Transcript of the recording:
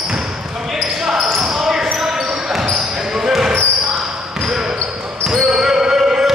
Come get your shot. Follow your shot.